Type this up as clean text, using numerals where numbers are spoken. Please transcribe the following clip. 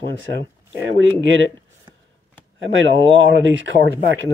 One, so yeah, we didn't get it. They made a lot of these cards back in